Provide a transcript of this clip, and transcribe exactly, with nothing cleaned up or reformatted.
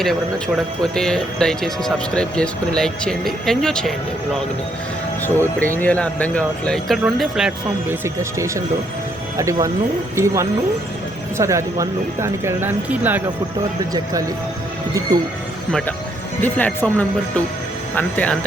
మీరు ఎవరన్నా చూడకపోతే దయచేసి సబ్స్క్రైబ్ చేసుకుని లైక్ చేయండి, ఎంజాయ్ చేయండి వ్లాగ్ని. సో ఇప్పుడు ఏం చేయాలో అర్థం కావట్లేదు. ఇక్కడ రెండే ప్లాట్ఫామ్ బేసిక్గా స్టేషన్లో. అది వన్, ఇది వన్, సారీ అది వన్. దానికి వెళ్ళడానికి ఇలాగ foot over bridge ఎక్కాలి. ఇది టూ అన్నమాట. ఇది platform number two అంతే. అంత.